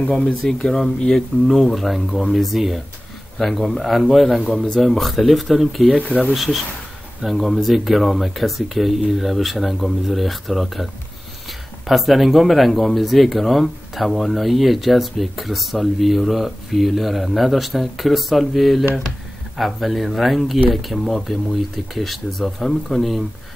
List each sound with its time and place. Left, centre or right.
0.3 s speech: centre
5.9 s speech: left
6.3 s speech: centre
11.9 s speech: centre